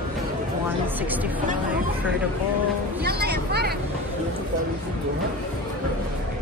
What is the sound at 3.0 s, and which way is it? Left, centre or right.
Speech, right.